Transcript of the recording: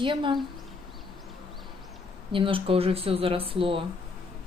Тема. Немножко уже все заросло.